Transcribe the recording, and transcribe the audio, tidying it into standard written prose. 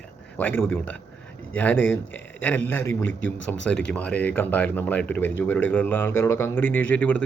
ഭയങ്കര ബുദ്ധിമുട്ടാണ്. ഞാൻ എല്ലാവരെയും വിളിക്കും, സംസാരിക്കും. ആരെ കണ്ടാലും നമ്മളായിട്ടൊരു പരിചയ പരിപാടികളുള്ള ആൾക്കാരോടൊക്കെ അങ്ങോട്ട് ഇനീഷ്യേറ്റീവ് എടുത്ത്.